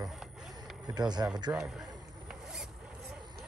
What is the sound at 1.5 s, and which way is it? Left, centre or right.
Zipper, centre.